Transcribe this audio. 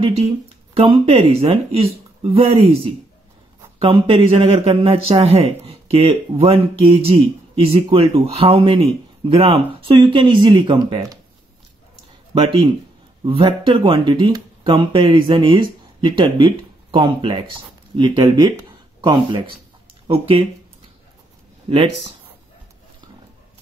Quantity comparison is very easy. Comparison अगर करना चाहे कि 1 kg is equal to how many gram, so you can easily compare. But in vector quantity, comparison is little bit complex, little bit complex. Okay, let's.